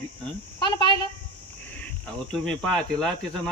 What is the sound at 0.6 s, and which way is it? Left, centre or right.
Speech, centre.